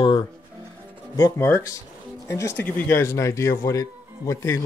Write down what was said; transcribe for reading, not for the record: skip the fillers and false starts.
Bookmarks. And just to give you guys an idea of what they